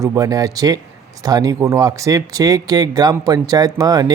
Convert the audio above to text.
બન્યા છે. સ્થાનિકોનો આક્ષેપ છે કે ગ્રામ પંચાયતમાં અનેક